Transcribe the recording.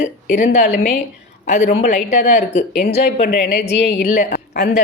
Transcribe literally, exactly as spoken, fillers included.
இருந்தாலுமே அது ரொம்ப லைட்டாக தான் இருக்குது. என்ஜாய் பண்ணுற எனர்ஜியே இல்லை அந்த.